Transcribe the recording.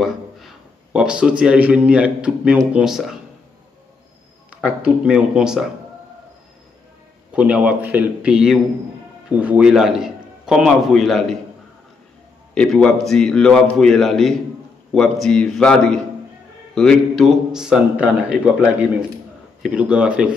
W ap soti al jwenn li ak tout men w konsa. Ak tout men w konsa. Kounye a w ap fè l peye w pou voye l ale. Kòman w ap voye l ale? Epi w ap di, lè w ap voye l ale, w ap di Vadre Recto Santana. Epi w ap lage men w. Epi lougawou a fè.